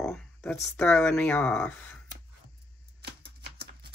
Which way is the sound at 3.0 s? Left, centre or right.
Right.